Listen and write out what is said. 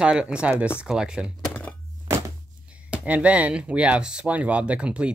Inside of this collection. And then we have SpongeBob the Complete